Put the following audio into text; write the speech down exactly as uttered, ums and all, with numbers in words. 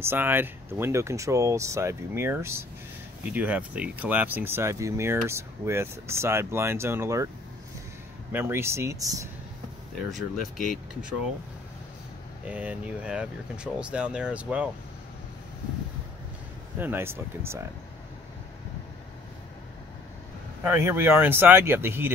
Inside, the window controls, side view mirrors. You do have the collapsing side view mirrors with side blind zone alert, memory seats. There's your lift gate control, and you have your controls down there as well. And a nice look inside. All right, here we are inside. You have the heated